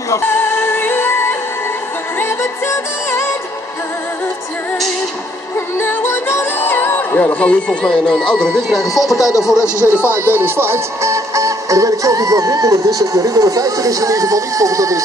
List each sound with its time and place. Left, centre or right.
0.3 s music: left
5.8 s music: left
7.2 s speech: centre
9.6 s speech: left
10.1 s speech: right